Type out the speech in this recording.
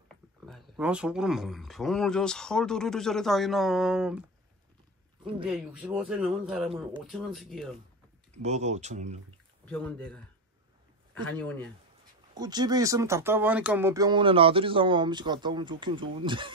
맞아. 그냥 속으로 뭐 병원을 저 사흘 도리로 저래 다니나. 근데 65세 넘은 사람은 5천 원씩이요. 뭐가 5천 원이요? 병원대가. 한의원이야. 그 집에 있으면 답답하니까 뭐 병원에 나들이 삼아 한 번씩 갔다 오면 좋긴 좋은데.